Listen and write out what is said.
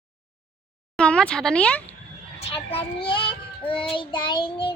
মামা ছাতা নিয়ে? ছাতা নিয়ে ওই ডাইনে।